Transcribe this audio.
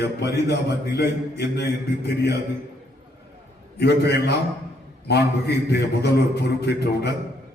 பரிதாப நிலை என்ன என்று தெரியாது. இவற்றையெல்லாம் மாண்புமிகு இன்றைய முதல்வர் பொறுப்பேற்றவுடன்.